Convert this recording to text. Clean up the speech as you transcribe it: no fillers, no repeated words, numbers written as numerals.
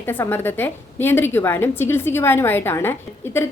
രക്തസമ്മർദ്ദത്തെ നിയന്ത്രിക്കുവാനും ചികിത്സിക്കുവാനുമായിട്ടാണ്. ഇത്തരത്തിൽ.